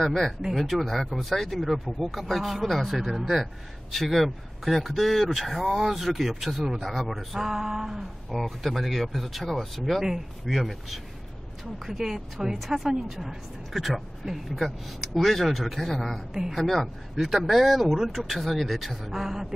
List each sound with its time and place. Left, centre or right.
0.0 s speech: centre
0.4 s a woman's voice: centre